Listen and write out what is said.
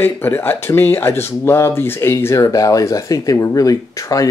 But to me, I just love these 80s era Ballyes. I think they were really trying